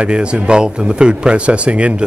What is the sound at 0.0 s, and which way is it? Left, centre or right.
A man's voice, right.